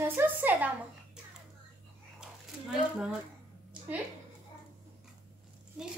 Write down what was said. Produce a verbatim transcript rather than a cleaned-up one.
Udah selesai, Tama. Manis banget. Hmm? Ini.